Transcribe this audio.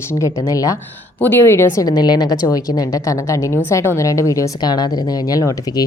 കിട്ടുന്നില്ല, പുതിയ വീഡിയോസ് ഇടുന്നില്ലേ എന്നൊക്കെ ചോദിക്കുന്നുണ്ട്. കാരണം കണ്ടിന്യൂസ് ആയിട്ട് ഒന്ന് രണ്ട് വീഡിയോസ് കാണാതിരുന്ന് കഴിഞ്ഞാൽ നോട്ടിഫിക്കേഷൻ.